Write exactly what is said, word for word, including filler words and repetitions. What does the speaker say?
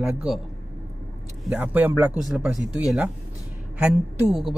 Belaga. Dan apa yang berlaku selepas itu ialah hantu.